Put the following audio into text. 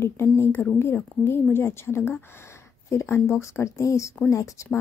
Return नहीं करूँगी, रखूँगी, मुझे अच्छा लगा। फिर अनबॉक्स करते हैं इसको नेक्स्ट बार।